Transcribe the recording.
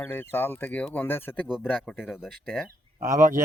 ಮಾಡಿ ಸಾಲು ತೆಗಿಯೋವಾಗ ಒಂದೇ ಸತಿ ಗೊಬ್ಬರ ಕೊಟ್ಟಿರೋದು ಅಷ್ಟೇ. ಆವಾಗ.